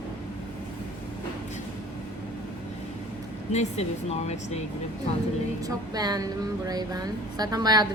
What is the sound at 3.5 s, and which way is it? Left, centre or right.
Speech, left.